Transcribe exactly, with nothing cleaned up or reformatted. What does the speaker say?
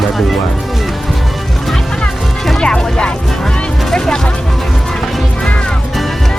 ใบบัว เชือกยาวกว่าใหญ่ เชือกยาวกว่า